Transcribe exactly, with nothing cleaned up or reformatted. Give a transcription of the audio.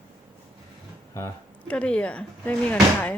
ฮะ ก็ดีอ่ะ ได้มีเงินใช้